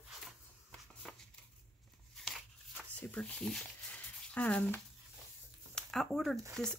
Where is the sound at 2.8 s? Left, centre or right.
Left.